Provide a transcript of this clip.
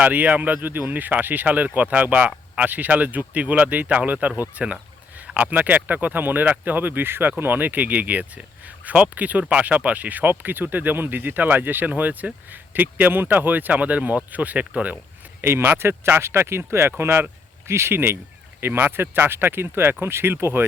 দাঁড়িয়ে আমরা যদি 1980 সালের কথা বা 80 সালের যুক্তিগুলা দেই তাহলে তার হচ্ছে না। আপনাকে একটা কথা মনে রাখতে হবে, বিশ্ব এখন অনেক এগিয়ে গিয়েছে। সব কিছুর পাশাপাশি সব কিছুতে যেমন ডিজিটালাইজেশন হয়েছে, ঠিক তেমনটা হয়েছে আমাদের মৎস্য সেক্টরেও। এই মাছের চাষটা কিন্তু এখন আর কৃষি নেই, এই মাছের চাষটা কিন্তু এখন শিল্প হয়ে।